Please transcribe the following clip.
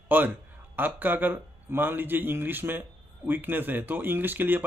और आपका अगर मान लीजिए इंग्लिश में वीकनेस है तो इंग्लिश के लिए।